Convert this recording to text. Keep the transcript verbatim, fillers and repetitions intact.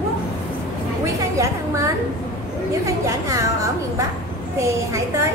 Quý khán giả thân mến, nếu khán giả nào ở miền Bắc thì hãy tới.